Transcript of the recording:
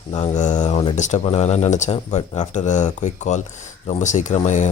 நாங்கள் அவனை டிஸ்டர்ப் பண்ண வேணாம்னு நினச்சேன். But after a quick call ரொம்ப சீக்கிரமாக.